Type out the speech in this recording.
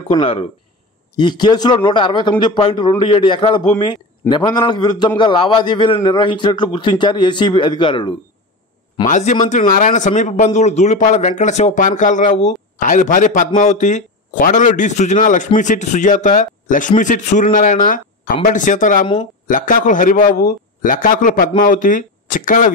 పేర్కొన్నారు. ఈ కేసులో 169.27 ఎకరాల భూమి నిబంధనలకు విరుద్ధంగా లావాదేవీలు నిర్వహించినట్లు గుర్తించారు ఏసీబీ అధికారులు. మాజీ మంత్రి నారాయణ సమీప బంధువులు ధూళిపాళ వెంకట శివ పానకాలరావు, ఆయన భార్య పద్మావతి, కోడలు డి సుజన, లక్ష్మీశెట్టి సుజాత, లక్ష్మీశెట్టి సూర్యనారాయణ, అంబటి సీతారాము, లక్కాకుల హరిబాబు, లక్కాకుల పద్మావతి, చిక్కాల.